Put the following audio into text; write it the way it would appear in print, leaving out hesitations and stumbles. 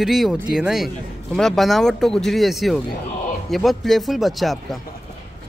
गुजरी होती है ना ये, तो मतलब बनावट तो गुजरी जैसी होगी। ये बहुत प्लेफुल बच्चा है आपका।